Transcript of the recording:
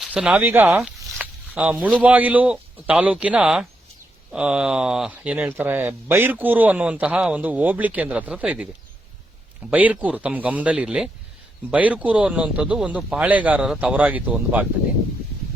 So ನಾವೀಗ ಮುಳುಬಾಗಿಲು ತಾಲೂಕಿನ ಏನ್ ಹೇಳ್ತಾರೆ, ಬೈರಕೂರು ಅನ್ನುವಂತಹ ಒಂದು ಹೋಬಳಿ ಕೇಂದ್ರ ಹತ್ರ ಇದ್ದೀವಿ. ಬೈರಕೂರು ತಮ್ಮ ಗಮನದಲ್ಲಿ ಇರಲಿ. ಬೈರಕೂರು ಅನ್ನುವಂಥದ್ದು ಒಂದು ಪಾಳೆಗಾರರ ತವರಾಗಿತ್ತು ಒಂದು ಭಾಗದಲ್ಲಿ.